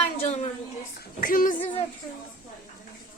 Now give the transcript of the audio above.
Hangi canavar bulacağız? Kırmızı ve pembe.